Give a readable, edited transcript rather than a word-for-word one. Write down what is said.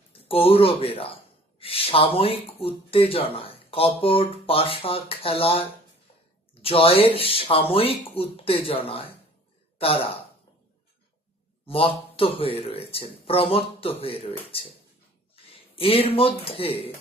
কৌরবেরা সাময়িক উত্তেজনায়, কপট পাশা খেলার জয়ের সাময়িক উত্তেজনায় তারা মত্ত হয়ে রয়েছেন, প্রমত্ত হয়ে রয়েছে। এর মধ্যে।